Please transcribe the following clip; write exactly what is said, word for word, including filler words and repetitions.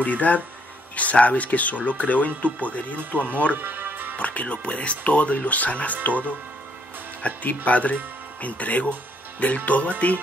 Y sabes que solo creo en tu poder y en tu amor, porque lo puedes todo y lo sanas todo. A ti, Padre, me entrego del todo a ti.